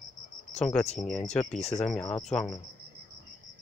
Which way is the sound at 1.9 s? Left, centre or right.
Centre.